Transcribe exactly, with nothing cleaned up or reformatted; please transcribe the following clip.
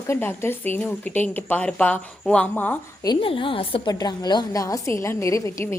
Doctor Seenu கிட்டே, இங்கே பாருப்பா, உன் அம்மா என்னெல்லாம் ஆசைப்படுறாங்களோ அந்த ஆசையெல்லாம் நிறைவேற்றி.